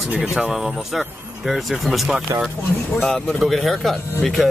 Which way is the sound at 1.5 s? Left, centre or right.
Centre.